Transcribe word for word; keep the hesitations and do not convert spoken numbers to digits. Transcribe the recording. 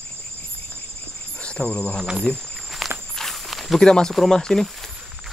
Astagfirullahaladzim. Coba kita masuk ke rumah sini.